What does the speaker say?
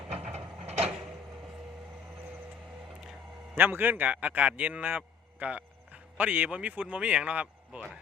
ยามมื้อคืนก็อากาศเย็นนะครับก็ พอดีบ่มีฝุ่นบ่มีหยังเนาะครับบ่นะ